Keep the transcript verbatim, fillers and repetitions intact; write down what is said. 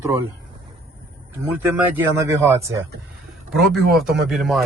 Контроль. Мультимедіа, навігація. Пробігу автомобіль має.